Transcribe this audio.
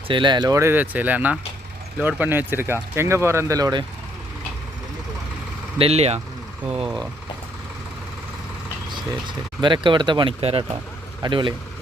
ശരി, ലോഡ് ചെയ്ത് വെച്ചല്ലേ അണ്ണാ? ലോഡ് പണി വെച്ചിരിക്കാ. എங்கே പോகிற இந்த ലോഡ്? ഡൽഹിയാ? ഓ ശരി ശരി. ഇവരൊക്കെ ഇവിടുത്തെ പണിക്കാരാട്ടോ. അടിപൊളി.